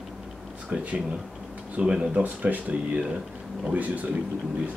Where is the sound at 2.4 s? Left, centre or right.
Right.